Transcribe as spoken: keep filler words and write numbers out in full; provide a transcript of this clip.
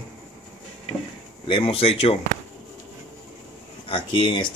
Le hemos hecho aquí en esta.